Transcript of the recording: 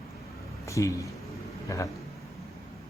T นะครับ